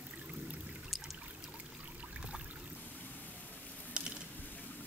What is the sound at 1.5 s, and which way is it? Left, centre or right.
Pour, right.